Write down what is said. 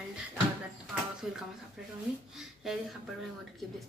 And that also will come separate only. Here is separate. I'm going to keep this.